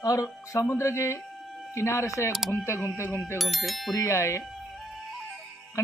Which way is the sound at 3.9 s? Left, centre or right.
Left.